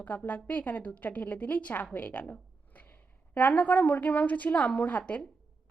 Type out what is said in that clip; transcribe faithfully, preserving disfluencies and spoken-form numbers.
Cup লাগবে, এখানে দুধটা ঢেলে দিলেই চা হয়ে গেল। রান্না করা মুরগির মাংস ছিল আম্মুর হাতের।